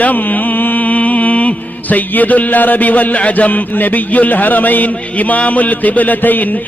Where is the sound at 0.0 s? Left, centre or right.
Left.